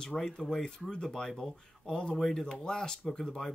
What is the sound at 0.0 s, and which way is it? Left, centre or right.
Speech, centre.